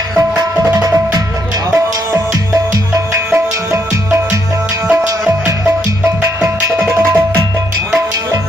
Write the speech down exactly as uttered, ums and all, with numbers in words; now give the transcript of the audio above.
(no speech)